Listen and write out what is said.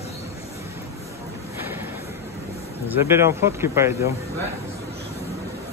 Заберем фотки, пойдем.